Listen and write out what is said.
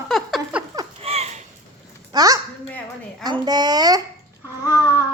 อะ แม่ว่านี่ อันเด